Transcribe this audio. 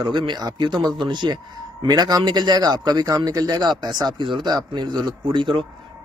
करोगे, आपकी भी तो मदद होनी चाहिए। मेरा काम निकल जाएगा, आपका भी काम निकल जाएगा। पैसा आपकी जरूरत है, अपनी जरूरत पूरी करो।